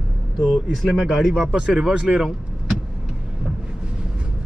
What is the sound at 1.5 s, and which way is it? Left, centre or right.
Speech, right.